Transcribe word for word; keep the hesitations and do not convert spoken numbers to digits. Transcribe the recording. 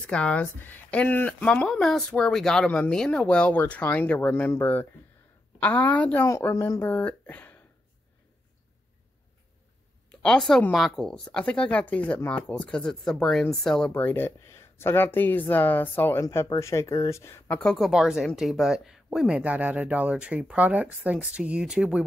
Guys. And my mom asked where we got them, and me and Noelle were trying to remember. I don't remember. Also, Michael's. I think I got these at Michael's because it's the brand Celebrate It. So I got these uh, salt and pepper shakers. My cocoa bar is empty, but we made that out of Dollar Tree products. Thanks to YouTube. We